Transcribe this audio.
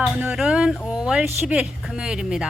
오늘은 5월 10일 금요일입니다.